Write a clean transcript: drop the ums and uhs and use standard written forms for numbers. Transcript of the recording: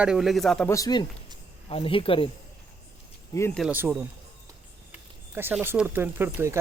गाडीवर लगेच आता बसवीन आणि ही करेन, येईन तिला सोडून. कशाला सोडतोय आणि फिरतोय काय.